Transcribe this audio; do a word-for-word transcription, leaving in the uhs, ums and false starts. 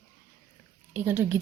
এই গানটার।